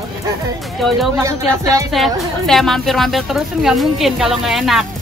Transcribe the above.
Jauh-jauh masuk tiap-tiap saya mampir-mampir terus kan nggak mungkin kalau nggak enak.